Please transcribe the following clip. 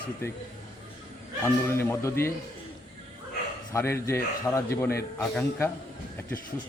সাংস্কৃতিক আন্দোলনের মধ্য দিয়ে স্যারের যে সারা জীবনের আকাঙ্ক্ষা, একটি সুস্থ।